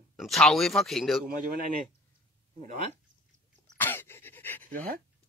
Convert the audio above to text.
Làm sao mới phát hiện được? Mày vô bên đây nè. Mày đó. Đó.